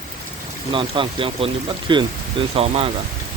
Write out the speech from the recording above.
นอนฟังเสียงฝนอยู่เบิดคืน ตื่นเช้ามากะ